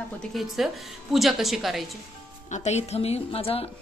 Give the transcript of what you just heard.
दाखवते की ह्याचं पूजा कशी करायची. आता इथं मी माझा.